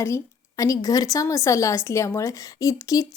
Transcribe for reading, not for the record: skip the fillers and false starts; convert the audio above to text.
आणि घरचा मसाला असल्यामुळे इतकी.